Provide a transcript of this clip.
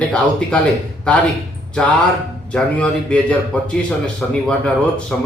આવતીકાલે તારીખ 4 જાન્યુઆરી 2025 અને શનિવારના રોજ.